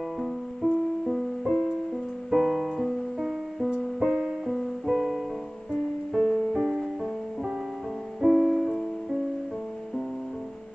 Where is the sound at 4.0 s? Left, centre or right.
Centre.